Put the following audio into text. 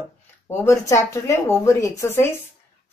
ஒவ்வொரு சாப்டர்லயும் ஒவ்வொரு எக்ஸசைஸ்.